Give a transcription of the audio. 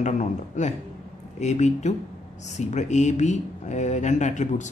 രണ്ടെണ്ണം ഉണ്ട്, അല്ലേ? A B to C. ഇവിടെ എ ബി രണ്ട് ആട്രിബ്യൂട്ട്സ്.